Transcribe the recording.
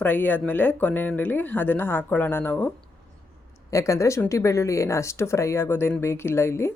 Fry ಆದಮೇಲೆ ಕೊನೆಯಲ್ಲಿ ಅದನ್ನು ಹಾಕ್ಕೊಳ್ಳೋಣ ನಾವು. ಯಾಕಂದರೆ ಶುಂಠಿ ಬೆಳ್ಳುಳ್ಳಿ ಏನು ಅಷ್ಟು ಫ್ರೈ ಆಗೋದೇನು ಬೇಕಿಲ್ಲ ಇಲ್ಲಿ.